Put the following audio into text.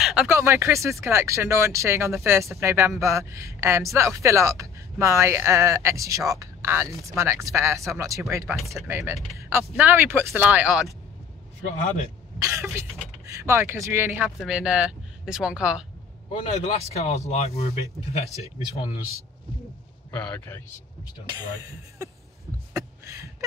I've got my Christmas collection launching on the 1st of November, so that will fill up my Etsy shop and my next fair, so I'm not too worried about it at the moment. Oh, now he puts the light on. Forgot I had it. Why? Because we only have them in this one car. Well, no, the last car's light were a bit pathetic. This one's, well, okay, still not great.